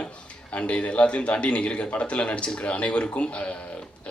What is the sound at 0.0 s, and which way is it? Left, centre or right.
A man's voice, left.